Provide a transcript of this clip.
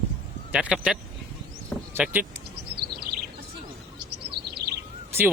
จัดครับจัด สักจึก ซิว